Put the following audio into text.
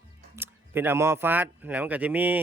เป็นอะมอร์ฟัสแล้วมันก็จะมี